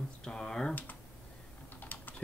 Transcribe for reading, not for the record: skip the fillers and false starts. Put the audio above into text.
Star.